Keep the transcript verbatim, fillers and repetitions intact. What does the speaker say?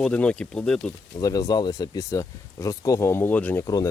Поодинокі плоди тут зав'язалися після жорсткого омолодження крони.